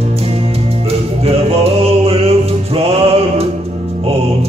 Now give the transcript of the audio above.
The devil is the driver.